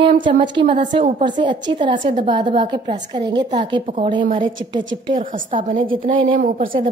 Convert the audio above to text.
हम चम्मच की मदद से ऊपर से अच्छी तरह से दबा दबा के प्रेस करेंगे ताकि पकौड़े हमारे चिपटे चिपटे और खस्ता बने। जितना इन्हें हम ऊपर से।